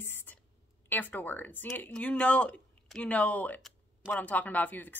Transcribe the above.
afterwards. You know what I'm talking about if you've